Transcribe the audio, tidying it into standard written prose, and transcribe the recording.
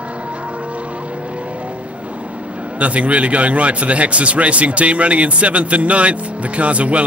Nothing really going right for the Hexis Racing team, running in 7th and 9th. The cars are well